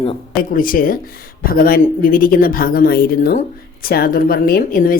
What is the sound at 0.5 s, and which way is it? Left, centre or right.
Speech, left.